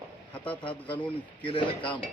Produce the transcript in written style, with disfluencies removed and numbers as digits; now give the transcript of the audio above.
हातात हात घालून केलेलं काम.